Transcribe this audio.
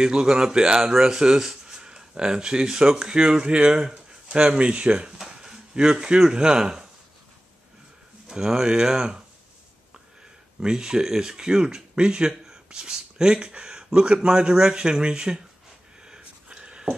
He's looking up the addresses, and she's so cute here. Hey, Misha, you're cute, huh? Oh, yeah. Misha is cute. Misha, psst, psst, hey, look at my direction, Misha.